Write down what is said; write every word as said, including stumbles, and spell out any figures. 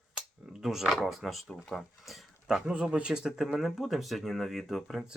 Дуже класна штука. Так, ну зуби чистити ми не будемо сьогодні на відео. В принципі,